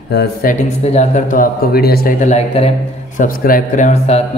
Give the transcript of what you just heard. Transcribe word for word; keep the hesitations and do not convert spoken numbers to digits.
Settings पे जाकर। तो आपको वीडियो अच्छी लगी तो लाइक करें, सब्सक्राइब करें और साथ में।